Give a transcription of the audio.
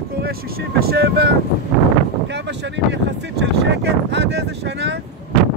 קורה 67, כמה שנים יחסית של שקט, עד איזה שנה?